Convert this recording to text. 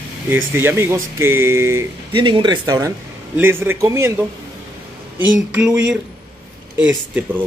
Y amigos que tienen un restaurante, les recomiendo incluir este producto.